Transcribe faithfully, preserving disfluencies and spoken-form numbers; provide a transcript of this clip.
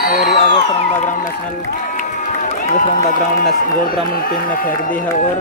और away from the ground national away from the ground Gaur Brahmin team ने फेंक दी है और।